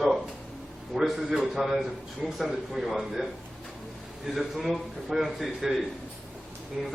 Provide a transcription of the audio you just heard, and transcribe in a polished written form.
오래 쓰지 못하는 중국산 제품이 많은데요. 이 제품은 100% 이태리.